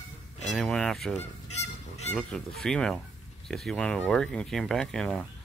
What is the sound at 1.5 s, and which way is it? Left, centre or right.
Goose, left.